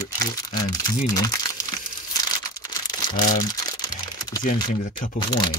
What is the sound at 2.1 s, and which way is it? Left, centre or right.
Crumpling, centre.